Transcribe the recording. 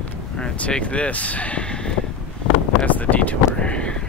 I'm gonna take this as the detour.